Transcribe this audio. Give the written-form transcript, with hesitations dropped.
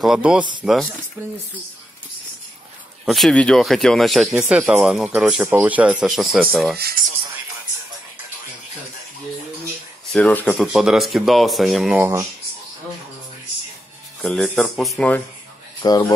Ладос, да? Сейчас принесу. Вообще видео хотел начать не с этого, ну, короче, получается, что с этого. Сережка тут подраскидался немного. Коллектор пустной. Карбо.